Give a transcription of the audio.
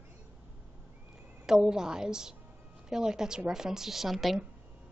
Goldeyes. I feel like that's a reference to something.